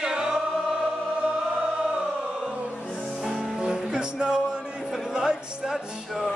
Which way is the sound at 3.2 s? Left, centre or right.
Centre.